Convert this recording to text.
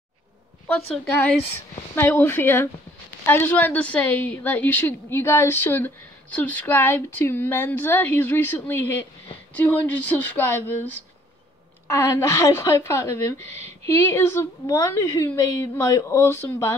What's up, guys? Nightwolf here. I just wanted to say that you guys should subscribe to Menza. He's recently hit 200 subscribers, and I'm quite proud of him. He is the one who made my awesome banner.